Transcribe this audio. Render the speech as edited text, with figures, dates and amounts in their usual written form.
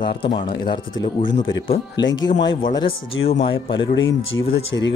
പദാർത്ഥമാണ് യഥാർത്ഥത്തിൽ ഉഴുന്നുപരിപ്പ്. ലൈംഗികമായി വളരെ സജീവമായ പലരുടെയും ജീവിതചര്യകൾ.